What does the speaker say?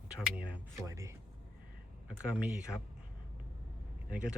ชอบนี้นะครับ สวยดี แล้วก็มีอีกครับ อันนี้ก็จะ